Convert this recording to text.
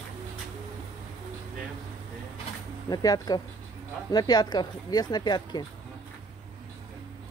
На пятках. На пятках. Вес на пятки.